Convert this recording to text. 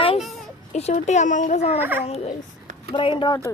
ഇഷൂട്ടി Among Us ആണോ തോന്നുന്നു guys. Brain rot.